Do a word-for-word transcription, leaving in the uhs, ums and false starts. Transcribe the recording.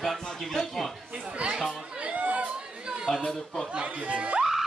About not giving a fuck. It's called Another Fuck Not Given.